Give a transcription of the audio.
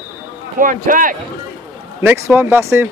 Come on, Jack. Next one, Basim.